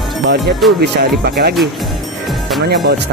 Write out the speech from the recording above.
Bautnya tuh bisa dipakai lagi. Contohnya baut.